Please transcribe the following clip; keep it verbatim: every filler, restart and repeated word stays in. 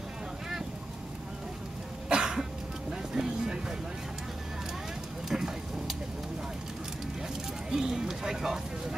Take off.